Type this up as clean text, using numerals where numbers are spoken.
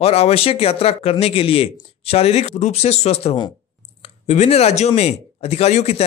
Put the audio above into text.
और आवश्यक यात्रा करने के लिए शारीरिक रूप से स्वस्थ हों। विभिन्न राज्यों में अधिकारियों की।